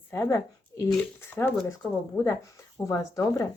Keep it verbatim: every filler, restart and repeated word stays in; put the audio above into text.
Себе, і все обов'язково буде у вас добре.